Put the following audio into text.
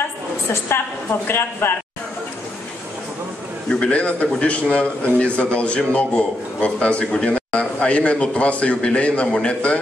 С щаб в град Варна. Юбилейната годишнина ни задължи много в тази година, а именно това са юбилейна монета.